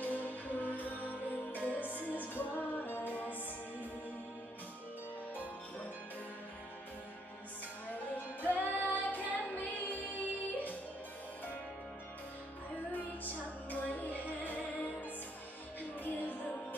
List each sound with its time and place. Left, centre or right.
0.0 s music: left
7.9 s music: left
12.9 s music: left